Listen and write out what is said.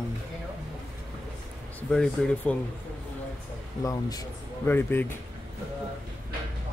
It's a very beautiful lounge, very big.